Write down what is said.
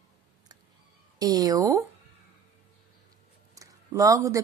Eu, logo